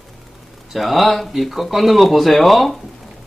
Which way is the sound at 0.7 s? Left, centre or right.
Centre.